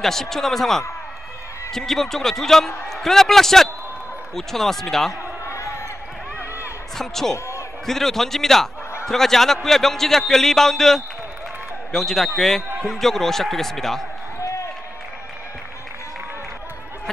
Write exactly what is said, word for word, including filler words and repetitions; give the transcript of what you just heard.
십 초 남은 상황. 김기범 쪽으로 두 점. 그러나 block shot! 오 초 남았습니다. 삼 초 그대로 던집니다. 들어가지 않았고요. 명지대학교 리바운드. 명지대학교의 공격으로 시작되겠습니다.